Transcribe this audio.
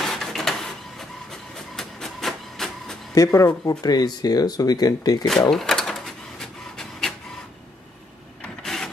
Paper output tray is here, so we can take it out.